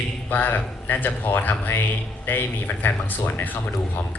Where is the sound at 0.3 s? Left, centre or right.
Left.